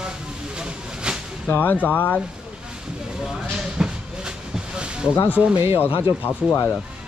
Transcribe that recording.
早安，早安。我刚说没有，他就跑出来了。